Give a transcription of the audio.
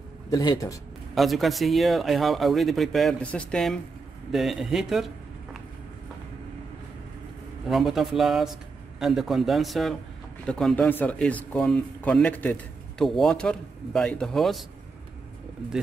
The heater. As you can see here, I have already prepared the system, the heater, round bottom flask, and the condenser. The condenser is connected to water by the hose.